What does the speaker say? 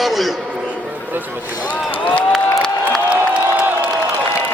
Правою.